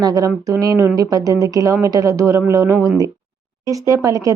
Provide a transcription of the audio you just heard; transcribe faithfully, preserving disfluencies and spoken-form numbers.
నగరం తుని నుండి పద్దెనిమిది కిలోమీటర్ల దూరంలోనూ ఉంది. పిలిస్తే పలికే.